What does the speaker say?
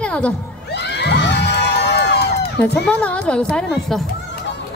하자. 네, 첫 만남 하지 말고 사이렌 합시다.